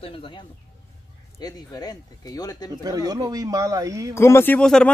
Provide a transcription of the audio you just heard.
Estoy mensajeando. Es diferente que yo le esté mensajeando. Pero yo lo vi mal ahí. ¿Cómo así vos, hermano?